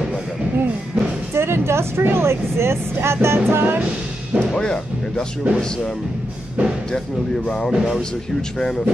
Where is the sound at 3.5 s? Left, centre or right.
Right.